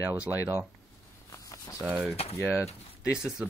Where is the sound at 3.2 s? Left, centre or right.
Centre.